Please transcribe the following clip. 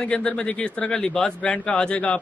के अंदर में देखिए इस तरह का लिबास ब्रांड का आ जाएगा।